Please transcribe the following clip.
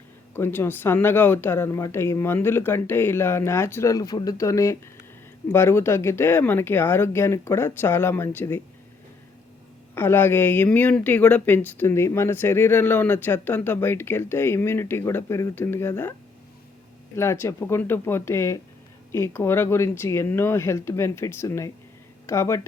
కొంచెం సన్నగా అవుతారనమాట. ఈ మందుల కంటే ఇలా న్యాచురల్ ఫుడ్తోనే బరువు తగ్గితే మనకి ఆరోగ్యానికి కూడా చాలా మంచిది. అలాగే ఇమ్యూనిటీ కూడా పెంచుతుంది. మన శరీరంలో ఉన్న చెత్త అంతా బయటికి వెళ్తే ఇమ్యూనిటీ కూడా పెరుగుతుంది కదా. ఇలా చెప్పుకుంటూ పోతే ఈ కూర గురించి ఎన్నో హెల్త్ బెనిఫిట్స్ ఉన్నాయి కాబట్టి.